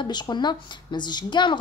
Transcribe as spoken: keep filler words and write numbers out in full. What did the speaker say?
باش قلنا ما نزيدش كاع.